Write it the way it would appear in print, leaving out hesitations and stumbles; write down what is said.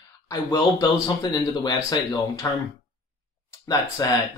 I will build something into the website long term that's